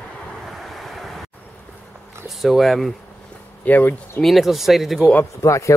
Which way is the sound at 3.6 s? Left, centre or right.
Left.